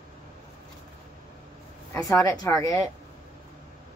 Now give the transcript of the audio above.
I saw it at Target.